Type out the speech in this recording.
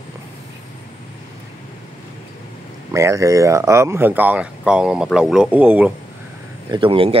Mẹ thì ốm hơn con nè, con mập lù luôn, ú u luôn. Nói chung những